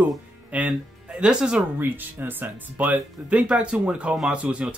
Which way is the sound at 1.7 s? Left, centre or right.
Right.